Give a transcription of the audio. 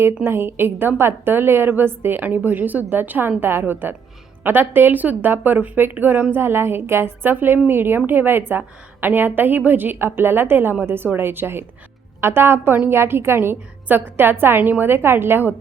येत नाही, एकदम पातळ लेअर बसते आणि भजीसुद्धा छान तयार होतात. आता तेलसुद्धा परफेक्ट गरम झालं आहे. गॅसचा फ्लेम मीडियम ठेवायचा आणि आता ही भजी आपल्याला तेलामध्ये सोडायची आहेत. आता आपण या ठिकाणी चकत्या चाळणीमध्ये काढल्या होत्या.